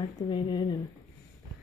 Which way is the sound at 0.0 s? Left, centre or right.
Centre.